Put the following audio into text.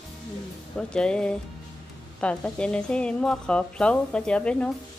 Có chơi bà có chơi này thì mua khó lâu có chơi bên nó.